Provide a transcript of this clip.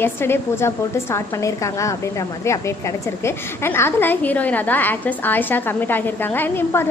Yesterday Pooja போட்டு start பண்ணியிருக்காங்க அப்படின்ற மாதிரி அப்டேட் கிடச்சிருக்கு. அண்ட் அதில் ஹீரோயினாக தான் ஆக்ட்ரஸ் ஆயிஷா கமிட் ஆகியிருக்காங்க. And important.